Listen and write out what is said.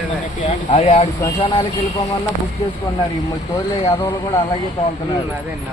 అది ఆడి శ్మశానాలకు వెళ్ళిపోమన్నా బుక్ చేసుకున్నారు. ఈ తోలే యాదవులు కూడా అలాగే తోలుతున్నారు.